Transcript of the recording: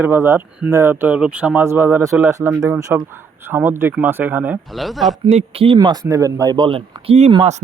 বাজার। তো রূপসা মাছ বাজারে চলে আসলাম। দেখুন সব সামুদ্রিক মাছ এখানে। আপনি কি মাছ নেবেন ভাই বলেন, কি মাছ?